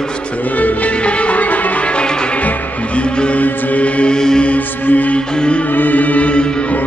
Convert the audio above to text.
Gideceğiz bir gün.